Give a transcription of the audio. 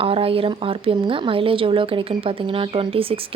6000 ஆர்பிஎம்ங்க. Mileage எவ்வளோ கிடைக்குன்னு பார்த்தீங்கன்னா 26.